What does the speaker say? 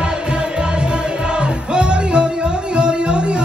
Ori, ori, ori, ori, ori.